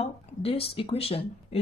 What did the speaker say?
This equation